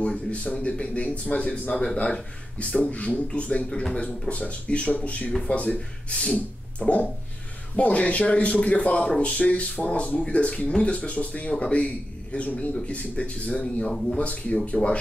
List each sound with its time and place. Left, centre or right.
0.0 s a man's voice: left